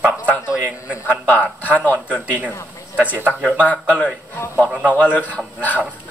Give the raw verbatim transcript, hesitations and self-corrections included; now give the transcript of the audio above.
ปรับตังค์ตัวเอง หนึ่งพัน บาท ถ้านอนเกินตีหนึ่งแต่เสียตังค์เยอะมากก็เลยบอกน้องๆว่าเลิกทำนะครับ